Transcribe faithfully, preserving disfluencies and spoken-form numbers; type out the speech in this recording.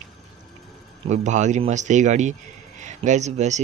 भाई भाग रही मस्त है ये गाड़ी गाइस। वैसे।